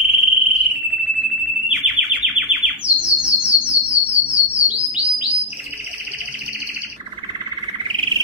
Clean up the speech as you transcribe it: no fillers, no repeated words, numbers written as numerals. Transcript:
(no speech)